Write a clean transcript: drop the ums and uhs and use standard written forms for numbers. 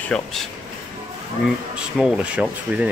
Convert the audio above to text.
Shops, smaller shops within